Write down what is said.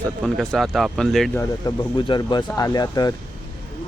पण कसं आता आपण लेट झालं, तर बघू जर बस आल्या तर.